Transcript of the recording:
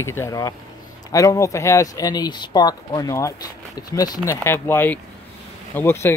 Get that off. I don't know if it has any spark or not. It's missing the headlight. It looks like